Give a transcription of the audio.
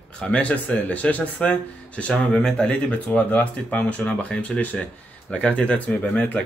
15 ל-16, ששם באמת עליתי בצורה דרסטית פעם ראשונה בחיים שלי, שלקחתי את עצמי באמת.